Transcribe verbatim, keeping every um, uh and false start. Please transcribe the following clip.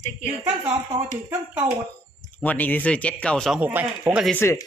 ถือทั้งสองโตถือทั้งโตด งวดนี้สิซื้อเจ็ดเก้าสองหกไป ผมก็สิซื้อ